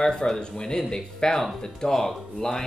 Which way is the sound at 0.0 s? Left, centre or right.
Left.